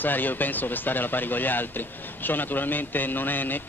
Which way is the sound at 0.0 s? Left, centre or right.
Left.